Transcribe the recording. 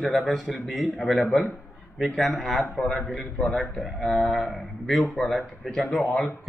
Database will be available. We can add product, delete product, view product. We can do all.